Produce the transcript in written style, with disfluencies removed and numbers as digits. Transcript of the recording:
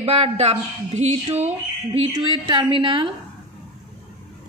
এবার V2 এর terminal.